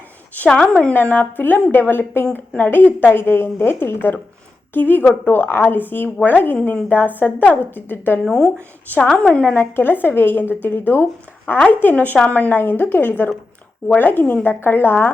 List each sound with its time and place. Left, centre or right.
0.4 s a woman's voice: centre
8.2 s speech: centre
9.4 s a woman's voice: left